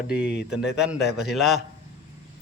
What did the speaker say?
Di tanday-tanday pa sila.